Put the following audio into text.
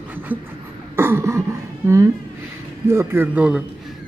Ja pierdolę.